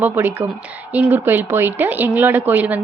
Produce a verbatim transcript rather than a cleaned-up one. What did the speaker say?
பிடிக்கும். ஈங்கூர் கோயில் போயிட்டு எங்களோட கோயில் வந்து.